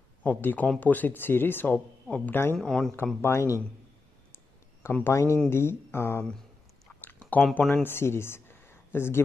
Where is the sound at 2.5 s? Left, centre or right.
Centre.